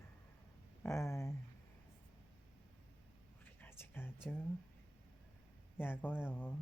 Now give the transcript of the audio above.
아, 우리 가지가 아주 약어요.